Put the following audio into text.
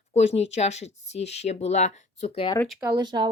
В кожній чашечці ще була цукерочка лежала.